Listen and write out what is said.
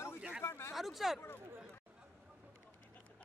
Shahrukh sir.